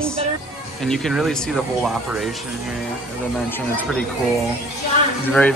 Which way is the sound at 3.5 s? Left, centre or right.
Centre.